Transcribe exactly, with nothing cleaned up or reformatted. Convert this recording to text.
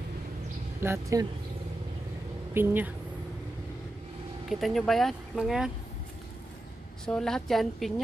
Lahat yan. Pinya. Kita nyo ba yan, mga yan? So lahat yan pinya.